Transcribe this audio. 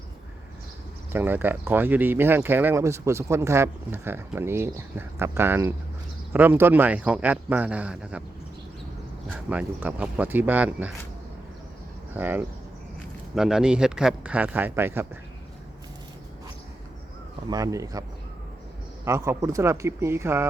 จังไรก็ขอให้อยู่ดีมีแห้งแข็งแรงและเป็นสุขสุขคนครับนะครับวันนี้นะกับการ เริ่มต้นใหม่ของแอดมานานะครับ นะมาอยู่กับครอบครัวที่บ้านนะ หา นันดานี่เฮ็ดครับค้าขายไปครับ ประมาณนี้ครับ เอาขอบคุณสำหรับคลิปนี้ครับ